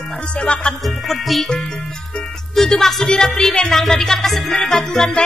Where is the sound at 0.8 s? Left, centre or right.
Centre.